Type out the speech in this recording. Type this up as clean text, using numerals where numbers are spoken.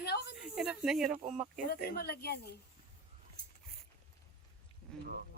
Hirap na hirap umakyat eh. Wala tayong malagyan eh.